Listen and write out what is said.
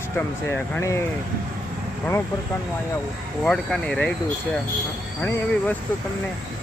System છે, ઘણું પ્રકારનું અહીંયા હોડકાની રાઈડું છે, ઘણી એવી વસ્તુ તમને.